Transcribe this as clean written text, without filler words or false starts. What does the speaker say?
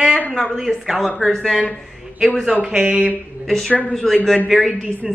I'm not really a scallop person. It was okay. The shrimp was really good, very decent.